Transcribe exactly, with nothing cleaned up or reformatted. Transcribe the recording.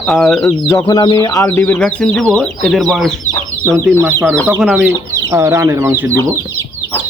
আর যখন আমি আর ডিবির ভ্যাকসিন দিব, এদের বয়স যখন তিন মাস পার হবে, তখন আমি আহ, রানের মাংস দিব।